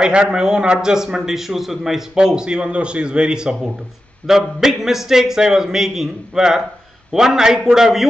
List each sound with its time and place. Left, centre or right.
0.0 s a man's voice: right
2.1 s a man's voice: centre
4.6 s a man's voice: centre